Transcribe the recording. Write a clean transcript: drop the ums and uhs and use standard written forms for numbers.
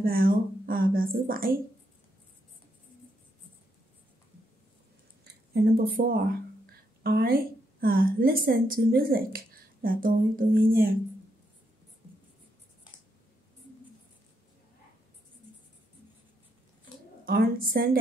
Vào thứ bảy. And number four, I listen to music là tôi nghe nhạc. On Sunday.